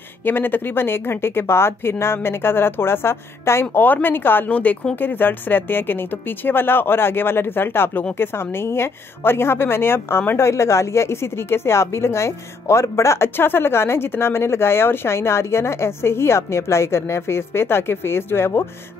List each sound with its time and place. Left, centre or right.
0.2 s a woman's voice: left